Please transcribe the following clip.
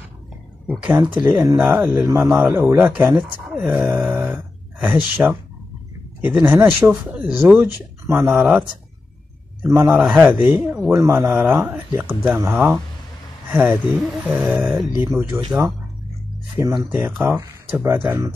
وكانت لأن المنارة الأولى كانت هشة. إذن هنا شوف زوج منارات، المنارة هذه والمنارة اللي قدامها هذه اللي موجودة في منطقة تبعد عن المنطقة.